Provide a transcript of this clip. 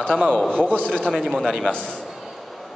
頭を保護するためにもなります。